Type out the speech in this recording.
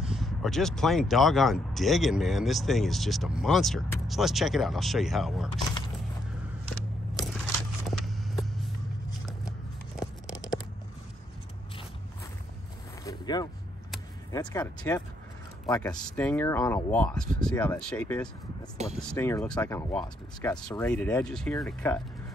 or just plain doggone digging, man. This thing is just a monster. So let's check it out. I'll show you how it works. Here we go. And it's got a tip like a stinger on a wasp. See how that shape is? That's what the stinger looks like on a wasp. It's got serrated edges here to cut.